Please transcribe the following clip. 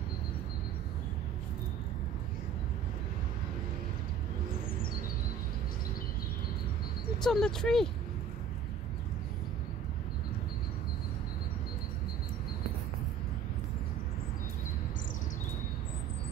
It's on the tree.